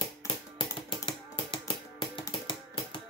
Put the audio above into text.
And you know that nothing could ever.